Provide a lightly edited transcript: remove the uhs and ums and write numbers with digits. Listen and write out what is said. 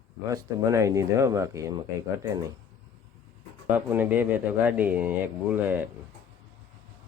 મસ્ત બનાવી દીધો હો, બાકી એમાં કંઈ ઘટે નહીં. બાપુને બે બે તો ગાડી, એક બુલેટ.